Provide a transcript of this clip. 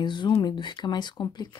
Mais úmido, fica mais complicado.